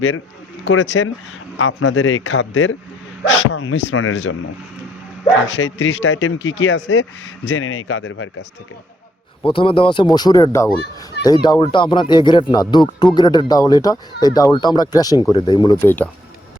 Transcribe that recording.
বের করেছেন আপনাদের এই খাদ্যের সংমিশ্রণের জন্য। আর সেই 30টা আইটেম কি কি আছে জেনে নেই কাদের ভাইয়ের কাছ থেকে। প্রথমে দেওয়া আছে মসুরের ডাউল। এই ডাউলটা আপনার এ গ্রেড না, 2 গ্রেডের ডাউল এটা। এই ডাউলটা আমরা ক্র্যাশিং করে দেই মূলত এটা।